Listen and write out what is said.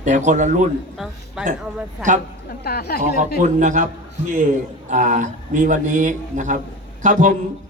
แต่คนละรุ่น เอาไปเอามาใส่ ครับ น้ำตาไหล ขอขอบคุณนะครับที่มีวันนี้นะครับ ครับผม.